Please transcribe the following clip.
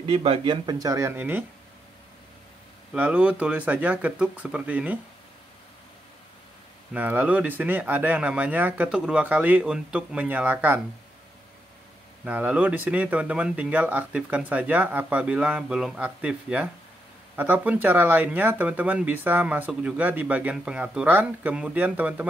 Di bagian pencarian ini. Lalu tulis saja ketuk seperti ini. Nah, lalu di sini ada yang namanya ketuk dua kali untuk menyalakan. Nah, lalu di sini teman-teman tinggal aktifkan saja apabila belum aktif ya. Ataupun cara lainnya, teman-teman bisa masuk juga di bagian pengaturan, kemudian teman-teman